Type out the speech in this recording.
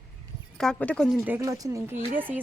కాకపోతే కొంచెం తెగులు వచ్చింది. ఇంకా ఇదే సీజన్.